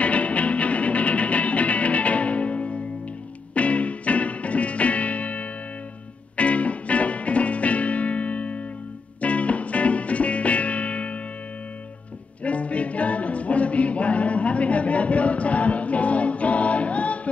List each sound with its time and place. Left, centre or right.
0.0 s music: left
12.4 s music: left